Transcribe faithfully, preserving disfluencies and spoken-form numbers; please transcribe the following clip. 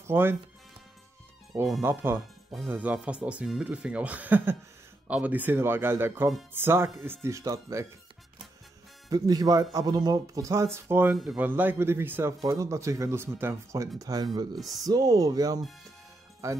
Freuen. Oh, Nappa. Oh, der sah fast aus wie ein Mittelfinger. Aber die Szene war geil. Der kommt, zack, ist die Stadt weg. Würde mich über ein Abo nochmal brutal freuen. Über ein Like würde ich mich sehr freuen. Und natürlich, wenn du es mit deinen Freunden teilen würdest. So, wir haben ein